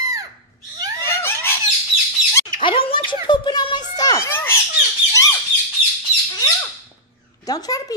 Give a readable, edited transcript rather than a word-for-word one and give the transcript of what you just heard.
I don't want you pooping on my stuff. Don't try to be.